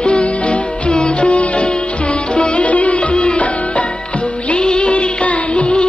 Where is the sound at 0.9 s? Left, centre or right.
Left.